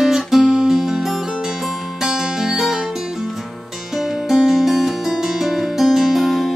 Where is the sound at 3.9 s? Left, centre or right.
Centre.